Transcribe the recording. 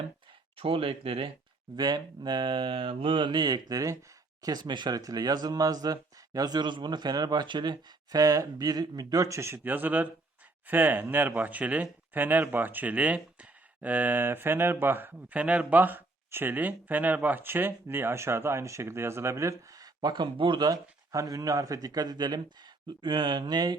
Çoğul ekleri ve l, li ekleri kesme işaretiyle yazılmazdı. Yazıyoruz bunu Fenerbahçeli. F 1 4 çeşit yazılır. Fenerbahçeli, Fenerbahçeli, Fenerbahçeli, Fenerbahçeli aşağıda aynı şekilde yazılabilir. Bakın burada hani ünlü harfe dikkat edelim. Ne?